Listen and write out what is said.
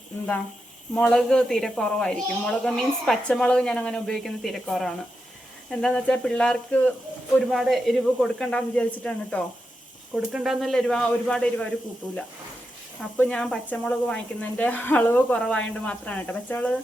എന്താ മുളക് തീരെ കുറവായിരിക്കും. മുളക് മീൻസ് പച്ചമുളക് ഞാൻ അങ്ങനെ ഉപയോഗിക്കുന്നത് തീരെ കുറവാണ്. എന്താണെന്ന് വെച്ചാൽ പിള്ളേർക്ക് ഒരുപാട് എരിവ് കൊടുക്കണ്ടെന്ന് വിചാരിച്ചിട്ടാണ് കേട്ടോ. കൊടുക്കണ്ടെന്നല്ല, ഒരുപാട് എരിവ് അവർ കൂട്ടൂല. അപ്പോൾ ഞാൻ പച്ചമുളക് വാങ്ങിക്കുന്നതിന്റെ അളവ് കുറവായതുകൊണ്ട് മാത്രമാണ് കേട്ടോ. പച്ചമുളക്.